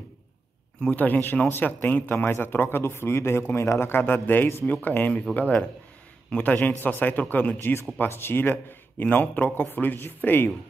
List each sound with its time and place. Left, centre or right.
0.7 s speech: left
7.5 s speech: left